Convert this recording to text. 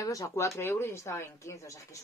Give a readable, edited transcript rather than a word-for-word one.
O sea, 4 euros y estaba en 15, o sea, es que es